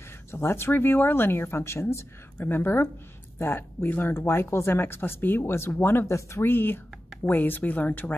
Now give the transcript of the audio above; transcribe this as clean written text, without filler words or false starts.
So let's review our linear functions. Remember that we learned y equals mx plus b was one of the three ways we learned to write.